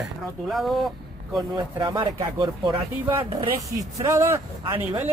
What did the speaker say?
Rotulado con nuestra marca corporativa registrada a nivel.